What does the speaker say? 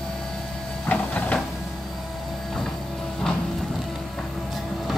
(no speech)